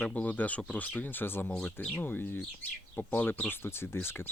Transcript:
Треба було дещо просто інше замовити. Ну і попали просто ці диски.